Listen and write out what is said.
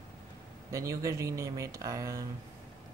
Then you can rename it. I am.